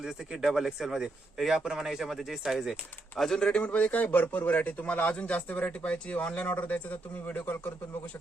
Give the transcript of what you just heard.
जसं की XXL मध्ये. तर याप्रमाणे याच्यामध्ये जे साईज आहे. अजून रेडीमेड मध्ये काय भरपूर व्हरायटी, तुम्हाला अजून जास्त व्हरायटी पाहिजे, ऑनलाईन ऑर्डर द्यायचं तर तुम्ही व्हिडिओ कॉल करून पण बघू शकता.